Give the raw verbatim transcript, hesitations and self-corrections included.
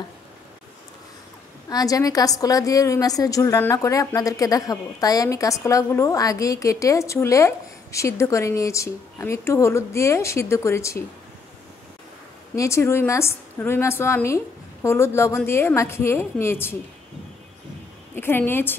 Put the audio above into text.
আজ আমি কাঁচকলা দিয়ে রুই মাছের ঝোল রান্না করে আপনাদেরকে দেখাবো। তাই আমি কাঁচকলাগুলো আগেই কেটে ছুলে সিদ্ধ করে নিয়েছি। আমি একটু হলুদ দিয়ে সিদ্ধ করেছি। নিয়েছি রুই মাছ। রুই মাছও আমি হলুদ লবণ দিয়ে মাখিয়ে নিয়েছি। এখানে নিয়েছি।